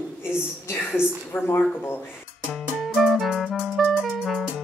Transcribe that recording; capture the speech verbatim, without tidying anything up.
Is just remarkable.